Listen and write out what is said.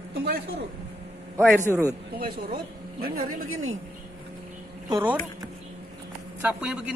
Tunggu air surut. Oh, air surut. Tunggu air surut, dia nyari begini. Turun, sapunya begini.